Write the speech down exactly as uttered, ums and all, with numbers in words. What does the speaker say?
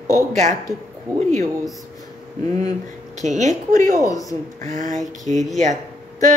O Gato Curioso. Hum, quem é curioso? Ai, queria